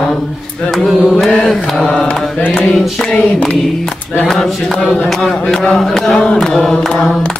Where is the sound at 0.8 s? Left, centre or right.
Centre.